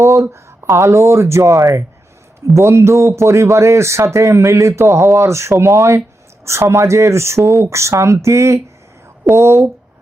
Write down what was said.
আলোর জয়। বন্ধু পরিবারের সাথে মিলিত হওয়ার সময় সমাজের সুখ, শান্তি ও